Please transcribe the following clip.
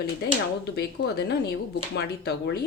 ಇದೆ. ಯಾವುದು ಬೇಕೋ ಅದನ್ನು ನೀವು ಬುಕ್ ಮಾಡಿ ತಗೊಳ್ಳಿ.